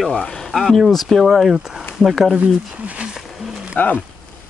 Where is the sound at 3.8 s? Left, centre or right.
Left.